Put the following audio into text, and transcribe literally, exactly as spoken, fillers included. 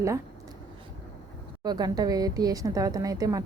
ఒక గంట వెయిట్ చేసిన తర్వాతనైతే.